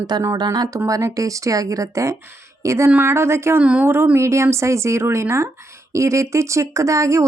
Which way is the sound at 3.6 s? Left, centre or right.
Centre.